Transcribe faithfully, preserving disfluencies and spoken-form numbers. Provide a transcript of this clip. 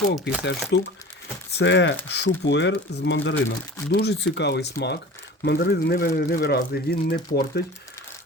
п'ятдесят штук. Це шупуер з мандарином. Дуже цікавий смак. Мандарин невиразний, він не портить.